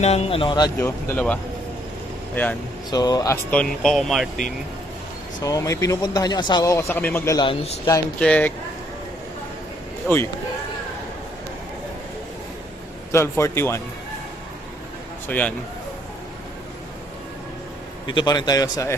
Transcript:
Ng ano, radyo, dalawa. Ayan. So, Aston Coco Martin. So, may pinupuntahan yung asawa ko kasi kami magla-lunch. Time check. Uy. 12:41. So, yan. Dito pa rin tayo sa